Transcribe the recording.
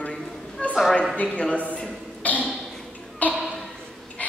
That's ridiculous.